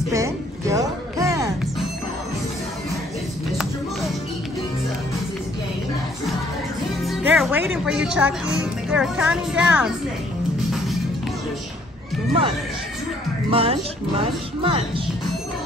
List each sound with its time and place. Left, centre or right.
0.1 s music: centre
7.0 s speech: centre
13.5 s speech: right